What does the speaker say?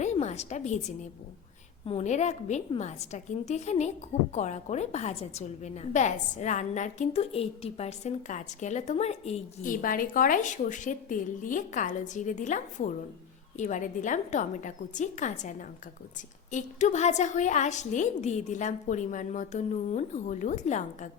মাছটা ভেজে নেব। মনে রাখবেন, মাছটা কিন্তু এখানে খুব কড়া করে ভাজা চলবে না। ব্যাস, রান্নার কিন্তু 80% কাজ গেল তোমার এগিয়ে। এবারে কড়াই সর্ষের তেল দিয়ে কালো জিরে দিলাম ফোড়ন। এবারে দিলাম টমেটো কুচি, কাঁচা লঙ্কা কুচি। একটু ভাজা হয়ে আসলে দিয়ে দিলাম পরিমাণ মতো নুন, হলুদ, লঙ্কা।